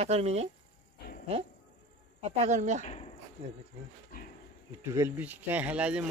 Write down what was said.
କରମି କେଁ? ହେଁ? ଆପା କରମି। ଦେଖୁଛୁ। ଟୁକେଲ୍ ବି କେଁ ହେଲା ଯେ।